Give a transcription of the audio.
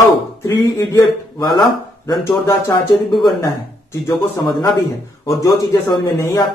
Three idiot वाला रणछोड़दास छाजेड़ भी बनना है, चीजों को समझना भी है, और जो चीजें समझ में नहीं आती।